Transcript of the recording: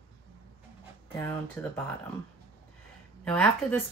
Down to the bottom. Now after this